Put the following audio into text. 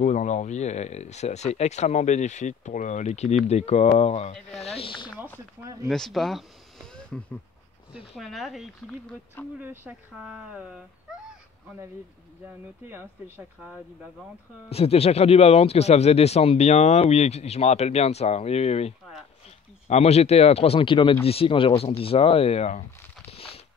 Dans leur vie. Et c'est extrêmement bénéfique pour l'équilibre des corps. Et bien là, justement, ce point N'est-ce pas? Ce point-là rééquilibre tout le chakra. On avait bien noté, hein, c'était le chakra du bas-ventre. C'était le chakra du bas-ventre que ça faisait descendre bien. Oui, je me rappelle bien de ça. Oui. Voilà, c'est ici. Ah, moi, j'étais à 300 km d'ici quand j'ai ressenti ça. Et